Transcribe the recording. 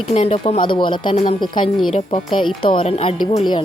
ഒപ്പം അതുപോലെ തന്നെ നമുക്ക് കഞ്ഞീരൊപ്പമൊക്കെ ഈ തോരൻ അടിപൊളിയാണ്.